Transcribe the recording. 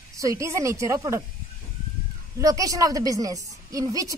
So it is a nature of product. Location of the business, in which